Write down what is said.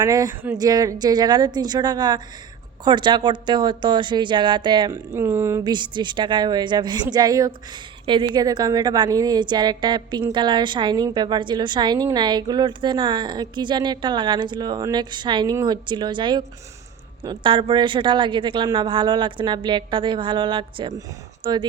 মানে যে যে জায়গাতে 300 টাকা খরচা করতে হতো সেই জায়গাতে 20-30 টাকায় হয়ে যাবে। যাই হোক, এদিকে দেখো আমি এটা বানিয়ে নিয়েছি। আর একটা পিঙ্ক কালারের শাইনিং পেপার ছিল, শাইনিং না এগুলোতে না কি জানি একটা লাগানো ছিল, অনেক শাইনিং হচ্ছিলো। যাই হোক, তারপরে সেটা লাগিয়ে দেখলাম না ভালো লাগছে না, ব্ল্যাকটাতেই ভালো লাগছে। তো এদিকে।